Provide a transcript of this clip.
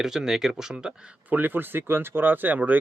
এটা হচ্ছে নেকের পোর্শনটা, fully full sequence করা আছে, এমব্রয়ডারি।